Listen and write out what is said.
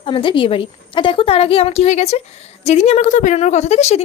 আমাদের বিয়েবাড়ি। আর দেখো তার আগে আমার কি হয়ে গেছে, যেদিনই আমার কোথাও বেরোনোর কথা থাকে সেদিন।